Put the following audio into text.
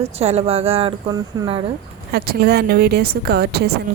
చాలా బాగా ఆడుకుంటున్నాడు. యాక్చువల్గా అన్ని వీడియోస్ కవర్ చేశాను.